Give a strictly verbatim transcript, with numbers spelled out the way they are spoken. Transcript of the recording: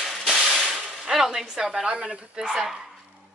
I don't think so, but I'm gonna put this up.